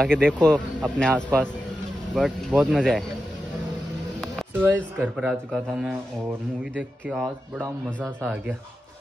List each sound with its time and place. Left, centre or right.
0.0 s speech: centre
4.2 s a sound: centre
4.6 s speech: centre